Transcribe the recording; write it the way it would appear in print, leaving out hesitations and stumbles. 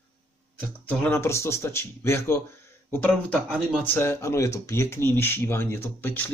Tak tohle naprosto stačí. Vy jako opravdu ta animace, ano, je to pěkný vyšívání, je to pečlivý.